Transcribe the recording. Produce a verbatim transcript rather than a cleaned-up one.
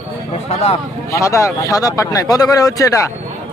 সাদা। সাদা, সাদা পাটনাই। কত করে হচ্ছে এটা?